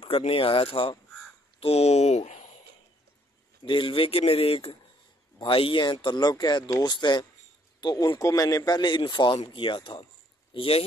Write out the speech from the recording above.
करने आया था तो रेलवे के मेरे एक भाई हैं, तल्लुक है, दोस्त हैं, तो उनको मैंने पहले इन्फॉर्म किया था। यही।